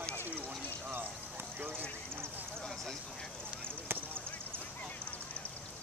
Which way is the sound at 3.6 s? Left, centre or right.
Right.